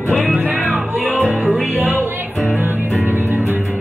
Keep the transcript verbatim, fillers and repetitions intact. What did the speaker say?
Went down the old Rio.